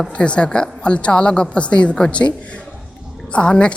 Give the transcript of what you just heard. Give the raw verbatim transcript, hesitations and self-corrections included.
చేశాక వాళ్ళు చాలా గొప్ప స్థితికి వచ్చి ఆ నెక్స్ట్.